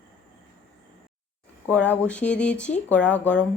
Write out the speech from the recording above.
কড়া বসিয়ে দিয়েছি, কড়া গরম।